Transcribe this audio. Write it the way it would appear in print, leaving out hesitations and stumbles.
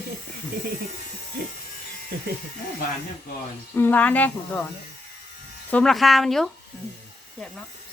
โอ้หวานเรียบก่อน หวานได้หมดก่อนสมราคามันอยู่ แซ่บเนาะ